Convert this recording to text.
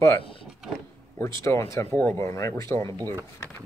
But we're still on temporal bone, right? We're still on the blue.